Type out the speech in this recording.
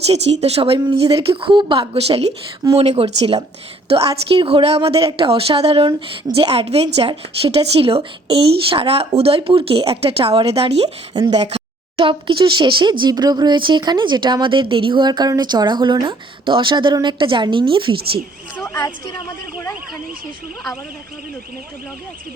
পৌঁছেছি, তো সবাই নিজেদেরকে খুব ভাগ্যশালী মনে করছিলাম। তো আজকের ঘোরা আমাদের একটা অসাধারণ যে অ্যাডভেঞ্চার, সেটা ছিল এই সারা উদয়পুরকে একটা টাওয়ারে দাঁড়িয়ে দেখা। সব কিছু শেষে জিপ রোপ রয়েছে এখানে, যেটা আমাদের দেরি হওয়ার কারণে চড়া হলো না। তো অসাধারণ একটা জার্নি নিয়ে ফিরছি। তো আজকের আমাদের ঘোরা এখানেই শেষ হলো। আবারও দেখা হবে নতুন একটা ব্লগে। আজকে।